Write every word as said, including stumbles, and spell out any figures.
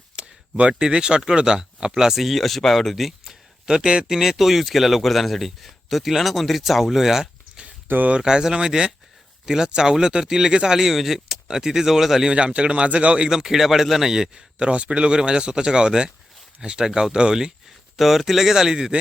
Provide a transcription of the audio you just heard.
But तिथे एक shortcut होता आपला, असं ही अशी पायवाट होती, तर ते तिने तो यूज केला लवकर जाण्यासाठी. तर तिला ना कोणतरी चावलं यार. तर काय झालं माहिती आहे, तिला चावलं तर ती लगेच आली, म्हणजे तिथे जवळच आली. म्हणजे आमच्याकडे, माझं गाव एकदम खेड्यापाड्यातलं नाही आहे, तर हॉस्पिटल वगैरे माझ्या स्वतःच्या गावात आहे, हॅशटॅग गाव तळवली. तर ती लगेच आली तिथे.